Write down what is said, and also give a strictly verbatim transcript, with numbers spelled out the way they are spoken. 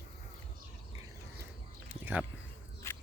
นี่ครับ